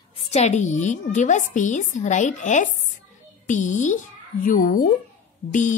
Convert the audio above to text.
Studying, give a space, write S T U D.